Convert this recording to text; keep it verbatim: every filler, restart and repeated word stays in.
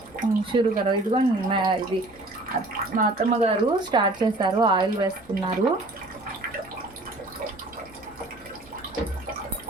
షురు గారు, ఇదిగో ఇది మా అత్తమ్మ గారు స్టార్ట్ చేశారు, ఆయిల్ వేసుకున్నారు.